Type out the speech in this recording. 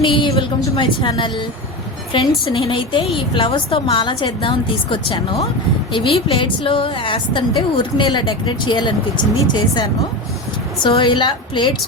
Welcome to my channel. Friends, నేనైతే ఈ ఫ్లవర్స్తో మాల చేద్దామని తీసుకొచ్చాను. ఇవి ప్లేట్స్లో వేస్తుంటే ఊరికనే ఇలా డెకరేట్ చేయాలనిపించింది, చేశాను. సో ఇలా ప్లేట్స్.